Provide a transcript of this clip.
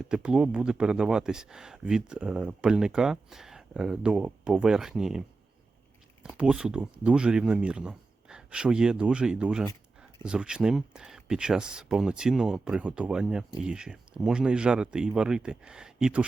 Тепло буде передаватись від пальника до поверхні посуду дуже рівномірно, що є дуже і дуже зручним під час повноцінного приготування їжі. Можна і жарити, і варити, і тушити.